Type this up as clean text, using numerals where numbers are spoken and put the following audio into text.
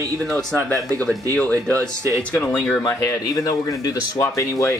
Even though it's not that big of a deal, it's going to linger in my head. Even though we're going to do the swap anyway,